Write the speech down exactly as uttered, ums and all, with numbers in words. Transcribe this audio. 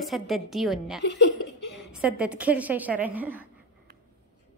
سدد ديوننا، سدد كل شيء شريناه.